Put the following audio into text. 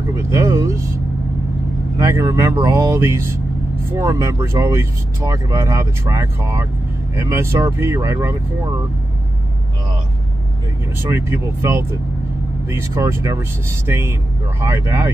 With those, and I can remember all these forum members always talking about how the Trackhawk MSRP right around the corner. You know, so many people felt that these cars would never sustain their high value.